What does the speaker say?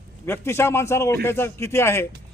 व्यक्तिशः माणसाला ओळखायचा किती आहे.